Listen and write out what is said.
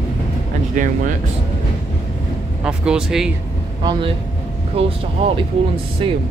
Engineering works. Off goes he on the coast to Hartlepool and Seaham.